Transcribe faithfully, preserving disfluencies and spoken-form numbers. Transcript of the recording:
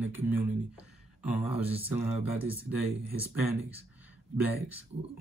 The community. Um, I was just telling her about this today. Hispanics, blacks.